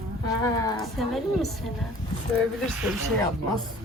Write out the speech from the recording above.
Ha. Sevelim mi seni? Sevebilirse bir şey yapmaz.